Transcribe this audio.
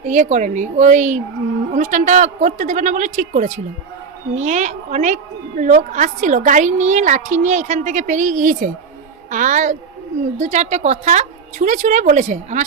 ইয়ে করেনি, ওই অনুষ্ঠানটা করতে দেবে না বলে ঠিক করেছিল। নিয়ে অনেক লোক আসছিল গাড়ি নিয়ে, লাঠি নিয়ে এখান থেকে পেরিয়ে গিয়েছে। আর দু চারটে কথা ছুঁড়ে ছুঁড়ে বলেছে আমার।